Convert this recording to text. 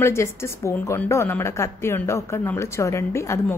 നമ്മൾ just spoon കൊണ്ടോ നമ്മുടെ കത്തി കൊണ്ടോ ഒക്കെ നമ്മൾ ചുരണ്ടി അത്.